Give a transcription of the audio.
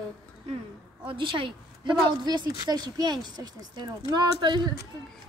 O dzisiaj chyba o 20:45, coś w tym stylu. No to jest.